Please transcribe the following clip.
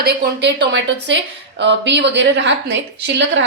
कोणते टोमॅटोचे बी वगैरे राहत नाहीत, शिल्लक राहत.